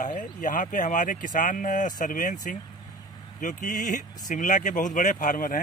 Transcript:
है। यहाँ पे हमारे किसान सर्वेंद्र सिंह, जो कि शिमला के बहुत बड़े फार्मर हैं।